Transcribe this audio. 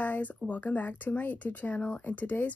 Guys, welcome back to my YouTube channel. In today's